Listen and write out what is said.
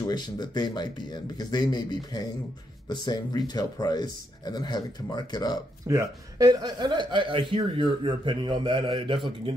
Situation that they might be in, because they may be paying the same retail price and then having to mark it up. Yeah, and I hear your opinion on that. And I definitely can